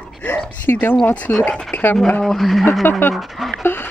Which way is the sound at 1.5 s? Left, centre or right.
Centre.